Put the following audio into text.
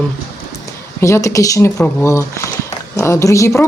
Я таке ще не пробувала. Другі.